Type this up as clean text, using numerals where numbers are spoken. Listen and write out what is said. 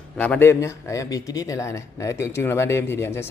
Là ban đêm nhá. Đấy, em bịt cái đít này lại này. Đấy, tượng trưng là ban đêm thì đèn sẽ.